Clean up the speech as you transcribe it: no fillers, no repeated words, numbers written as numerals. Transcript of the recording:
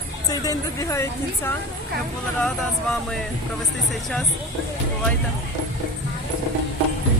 Цей день добігає кінця. Я була рада з вами провести цей час. Бувайте!